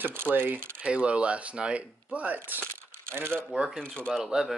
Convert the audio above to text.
To play Halo last night, but I ended up working till about 11.